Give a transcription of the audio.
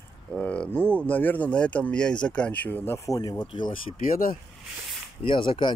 Ну, наверное, на этом я и заканчиваю. На фоне вот велосипеда. Я заканчиваю.